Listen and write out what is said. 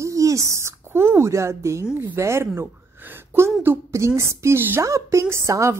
E escura de inverno, quando o príncipe já pensava